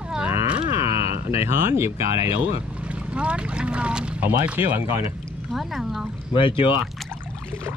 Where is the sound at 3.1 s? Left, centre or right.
Right.